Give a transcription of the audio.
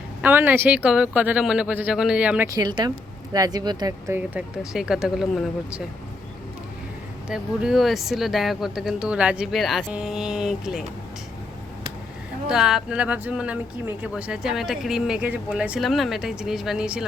আমার না সেই কথাটা মনে পড়ছে যখন ওই যে আমরা খেলতাম, রাজীবও থাকতো, এ থাকতো, সেই কথাগুলো মনে পড়ছে। তাই বুড়িও এসেছিলো দেখা করতে, কিন্তু রাজীবের অনেক লেট। তো আপনারা ভাবছেন মানে আমি কি মেখে বসে আছি। আমি একটা ক্রিম মেখে যে বলেছিলাম না, আমি একটা জিনিস বানিয়েছিলাম।